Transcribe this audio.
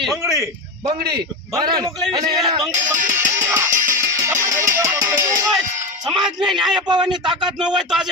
બંગડી. બંગડી. બંગડી મોકલાવી છે. અને એના સમાજને ન્યાય અપાવવાની તાકાત ન હોય તો આજે.